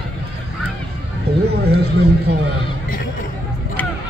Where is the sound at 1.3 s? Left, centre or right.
Right.